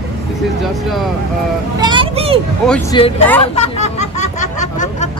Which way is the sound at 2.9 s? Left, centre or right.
Centre.